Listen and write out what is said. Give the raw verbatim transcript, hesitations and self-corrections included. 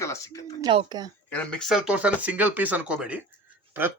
Colour ಸಿಕ್ಕತ್ತೆ. Okay mix ಅಲ್ಲಿ ತೋರ್ಸೋಣ, single piece ಅನ್ಕೋಬೇಡಿ.